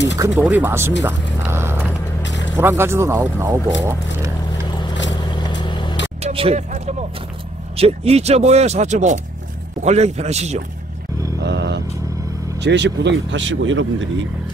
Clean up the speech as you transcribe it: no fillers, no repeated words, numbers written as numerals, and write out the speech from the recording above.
큰 돌이 많습니다. 호랑가지도 나오고. 예. 제 2.5에 4.5 관리하기 편하시죠? 제식 구덩이 파시고 여러분들이.